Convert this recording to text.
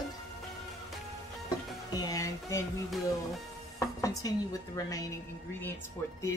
And then we will continue with the remaining ingredients for this.